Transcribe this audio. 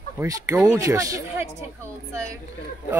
Well, he's gorgeous. Like his head tickled, so.